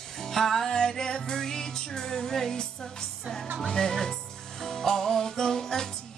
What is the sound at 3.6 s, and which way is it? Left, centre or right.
Speech, centre.